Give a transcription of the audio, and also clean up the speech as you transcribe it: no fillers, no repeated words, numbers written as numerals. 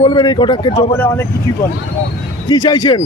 বলবেন এই কটাক্ষের জবাব? বলে অনেক কিছুই বলে। কি চাইছেন?